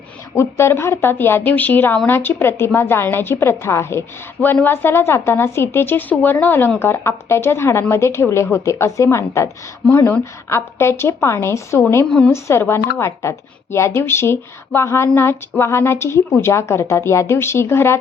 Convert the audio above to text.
उत्तर भारतात या दिवशी रावणाची प्रतिमा जाळण्याची प्रथा आहे. वनवासाला जाताना सीतेचे सुवर्ण अलंकार आपट्याच्या झाडांमध्ये ठेवले होते असे मानतात, म्हणून आपट्याचे पाने सोने म्हणून सर्वांना वाटतात. या दिवशी वाहनाचीही पूजा करतात. या दिवशी घरात.